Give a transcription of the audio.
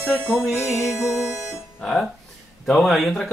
Você comigo. Né? Então aí entra.